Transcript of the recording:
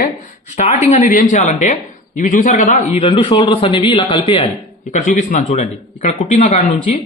Starting అనేది ఏం చేయాలంటే, ఇవి చూసారు కదా, ఈ రెండు షోల్డర్స్ అనేవి ఇలా కలిపేయాలి. ఇక్కడ చూపిస్తున్నాను చూడండి, ఇక్కడ కుట్టిన కాడ నుంచి.